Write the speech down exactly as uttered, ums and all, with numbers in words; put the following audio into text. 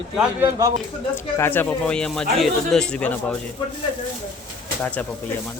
કાચા પપૈયામાં જોઈએ તો દસ રૂપિયાનો ભાવ છે કાચા પપૈયામાં.